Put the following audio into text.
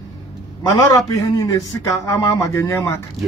Mana ọ rapụ ihe niile si ka ama ama ga-enye m aka.